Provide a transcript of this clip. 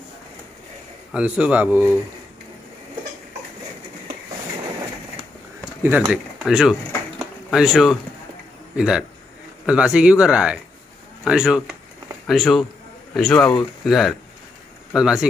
अंशु बाबू इधर देख, अंशु अंशु इधर बदमाशी क्यों कर रहा है? अंशु अंशु अंशु बाबू इधर बदमाशी।